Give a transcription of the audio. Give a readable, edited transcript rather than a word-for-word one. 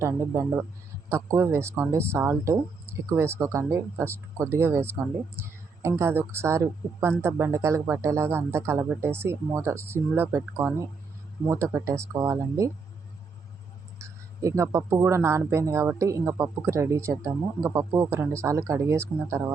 అండి. తక్కువ వేసుకోండి, సాల్ట్ ఎక్కువ వేసుకోకండి, ఫస్ట్ కొద్దిగా వేసుకోండి. ఇంకా అది ఒకసారి ఉప్పు అంతా బెండకాయలకు పట్టేలాగా అంతా కలబెట్టేసి మూత సిమ్లో పెట్టుకొని మూత పెట్టేసుకోవాలండి. ఇంకా పప్పు కూడా నానిపోయింది కాబట్టి ఇంకా పప్పుకి రెడీ చేద్దాము. ఇంకా పప్పు ఒక 2 సార్లు కడిగేసుకున్న తర్వాత.